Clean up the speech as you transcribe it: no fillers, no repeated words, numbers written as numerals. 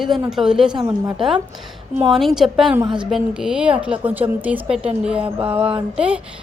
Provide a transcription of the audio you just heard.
దాన్ని అట్లా వదిలేసామన్నమాట. మార్నింగ్ చెప్పాను మా హస్బెండ్కి, అట్లా కొంచెం తీసి పెట్టండి బావా అంటే.